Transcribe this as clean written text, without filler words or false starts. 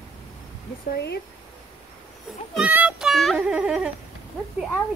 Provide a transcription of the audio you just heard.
You saw it? That's the alligator.